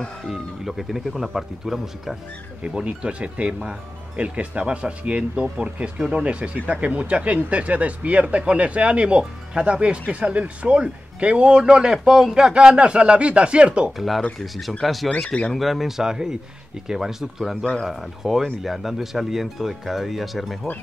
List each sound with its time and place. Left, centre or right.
0.3 s speech: centre
2.6 s speech: centre
13.9 s speech: centre
15.0 s speech: centre
15.5 s speech: centre
16.0 s speech: centre